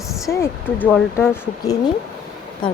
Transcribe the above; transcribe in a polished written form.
একটু জলটা শুকিয়ে নিই।